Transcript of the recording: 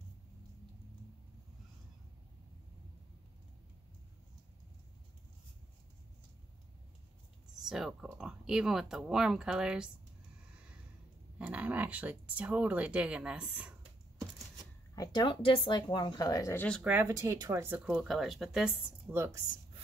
So cool, even with the warm colors. And I'm actually totally digging this. I don't dislike warm colors. I just gravitate towards the cool colors, but this looks